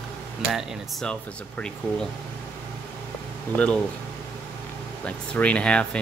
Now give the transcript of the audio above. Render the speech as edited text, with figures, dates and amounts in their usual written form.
And that in itself is a pretty cool little, like 3.5